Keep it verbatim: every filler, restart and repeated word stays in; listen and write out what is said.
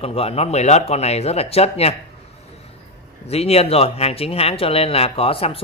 Còn gọi Note mười Plus, con này rất là chất nha. Dĩ nhiên rồi, hàng chính hãng cho nên là có Samsung.